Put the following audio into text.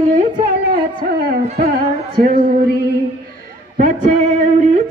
चल्या छ पछ्यौरी पछ्यौरी।